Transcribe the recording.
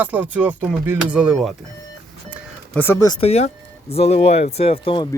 Масло в цю автомобілю заливати? Особисто я заливаю в цей автомобіль.